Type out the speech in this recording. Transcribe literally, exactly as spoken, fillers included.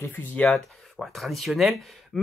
Les fusillades, voilà, traditionnelles.